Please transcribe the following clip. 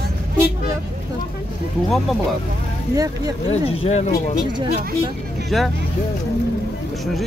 Tug'anmi bular? Yo'q. Jijali ular. Jija. Jija? Shuncha.